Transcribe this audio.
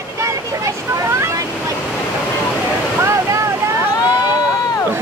Oh, no, no!